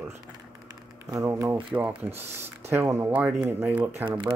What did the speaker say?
I don't know if y'all can tell in the lighting, it may look kind of bright.